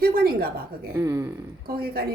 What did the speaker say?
회관인가 봐 그게. 거기 가니까.